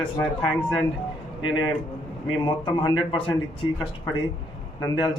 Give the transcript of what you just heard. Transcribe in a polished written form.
My thanks and నేను మీ మొత్తం 100% ఇచ్చి కష్టపడి నంద్యాల.